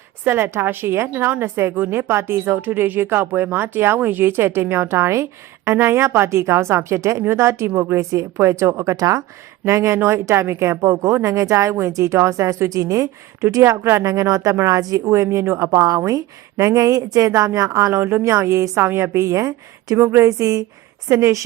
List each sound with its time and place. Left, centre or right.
0.3 s a woman's voice: right
9.6 s a woman's voice: right
20.0 s a woman's voice: right
20.2 s speech: right